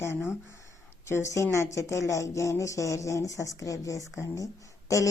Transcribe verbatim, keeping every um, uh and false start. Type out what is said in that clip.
చూసి నచ్చితే లైక్ చేయండి, షేర్ చేయండి, సబ్స్క్రైబ్ చేసుకోండి.